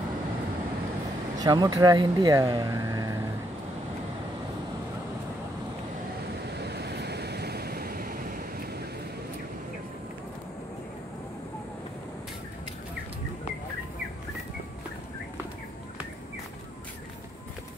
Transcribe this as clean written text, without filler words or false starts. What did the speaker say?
Samudra Hindia.